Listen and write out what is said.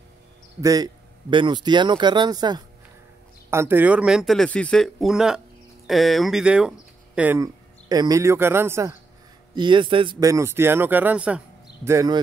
De Venustiano Carranza. Anteriormente les hice un video en Emilio Carranza y este es Venustiano Carranza, de